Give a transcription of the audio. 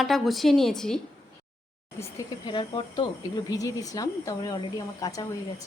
গুছিয়ে নিয়েছি। অফিস থেকে ফেরার পর তো এগুলো ভিজিয়ে দিয়েছিলাম, তারপরে অলরেডি আমার কাঁচা হয়ে গেছে।